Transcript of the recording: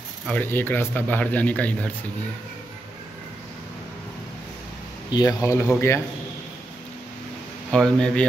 और एक रास्ता बाहर जाने का इधर से भी है। ये हॉल हो गया। हॉल में भी।